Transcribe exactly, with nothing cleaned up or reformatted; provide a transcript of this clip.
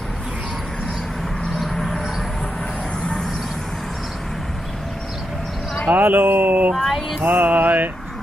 Hallo. Hi. Hi.